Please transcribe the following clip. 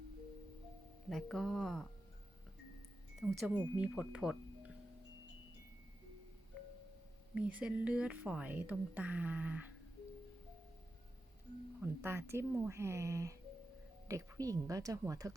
และก็ ตรงจมูกมีผดๆ มีเส้นเลือดฝอยตรงตา ขนตาจิ้มโมแฮ เด็กผู้หญิงก็จะหัวเ